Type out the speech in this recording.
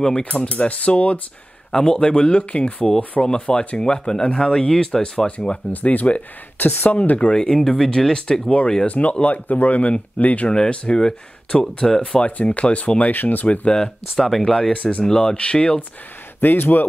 When we come to their swords and what they were looking for from a fighting weapon and how they used those fighting weapons. These were, to some degree, individualistic warriors, not like the Roman legionaries who were taught to fight in close formations with their stabbing gladiuses and large shields. These were